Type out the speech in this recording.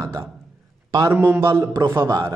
Parmonval Pro Favara.